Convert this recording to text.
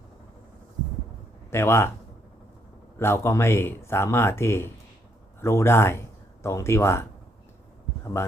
แต่ว่า เราก็ไม่สามารถที่ รู้ได้ตรงที่ว่า บาง